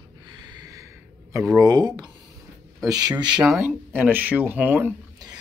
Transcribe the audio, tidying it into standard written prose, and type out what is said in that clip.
A robe, a shoe shine, and a shoe horn.